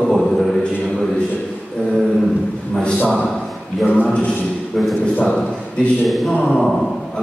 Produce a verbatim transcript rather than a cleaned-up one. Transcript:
Poi la regina poi dice, ehm, Maestà, Your Majesty, questo e quest'altro, dice no, no, no.